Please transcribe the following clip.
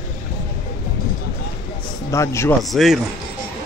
Cidade de Juazeiro.